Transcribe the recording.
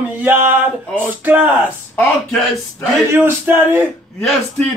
Yard class. Okay, study. Did you study? Yes, teacher.